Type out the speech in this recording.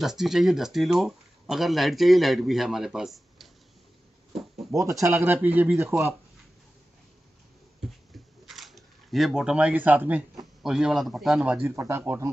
Dusty चाहिए dusty लो, अगर light चाहिए लाइट भी है हमारे पास। बहुत अच्छा लग रहा है पीस ये भी देखो आप। ये बॉटम आएगी साथ में और ये वाला दुपट्टा नवाजी दुपट्टा कॉटन।